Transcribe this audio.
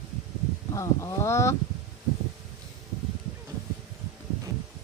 Oo.